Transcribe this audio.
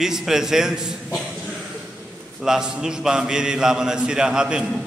Fiți prezenți la slujba învierii la Mănăstirea Hadâmbu.